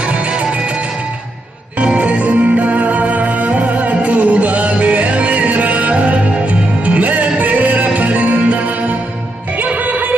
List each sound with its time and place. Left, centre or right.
0.0 s music: right
1.8 s music: right